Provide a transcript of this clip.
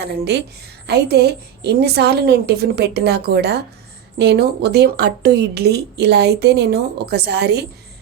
అయితే ఎన్నిసార్లు నేను టిఫిన్ పెట్టినా కూడా నేను ఉదయం అట్టు ఇడ్లీ ఇలా అయితే నేను ఒకసారి.